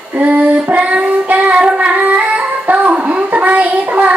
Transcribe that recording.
គឺប្រាំងករណាតុងថ្មីថ្ម។